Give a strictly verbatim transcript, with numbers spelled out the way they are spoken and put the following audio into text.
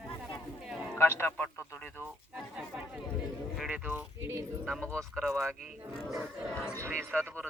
ಕಷ್ಟಪಟ್ಟು ದುಡಿದು ಹಿಡಿದು ನಮಗೋಸ್ಕರವಾಗಿ ಶ್ರೀ ಸದ್ಗುರು.